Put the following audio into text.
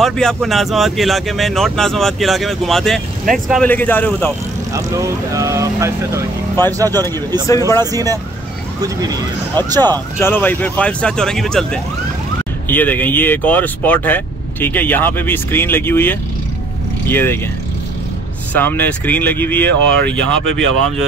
और भी आपको नाज़िमाबाद के इलाके में, नॉर्थ नाज़िमाबाद के इलाके में घुमाते हैं। नेक्स्ट कहाँ पे लेके जा रहे हो बताओ? हम लोग 5 स्टार चौरंगी। 5 स्टार चौरंगी पे इससे भी बड़ा सीन है? कुछ भी नहीं है। अच्छा चलो भाई फिर 5 स्टार चौरंगी पे चलते हैं। ये देखें, ये एक और स्पॉट है, ठीक है, यहाँ पे भी स्क्रीन लगी हुई है। ये देखें सामने स्क्रीन लगी हुई है और यहाँ पे भी आवाम जो है।